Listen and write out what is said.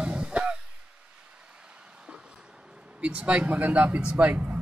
Pits bike, maganda pits bike.